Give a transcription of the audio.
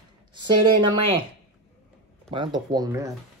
CD5E. Bán tục quần nữa.